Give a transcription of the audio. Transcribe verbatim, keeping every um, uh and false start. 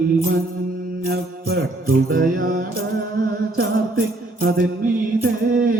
മഞ്ഞപ്പട്ടുടയാട ചാർത്തി അതിന്മീതെ.